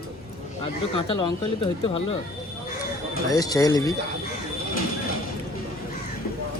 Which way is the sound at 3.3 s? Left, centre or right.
Centre.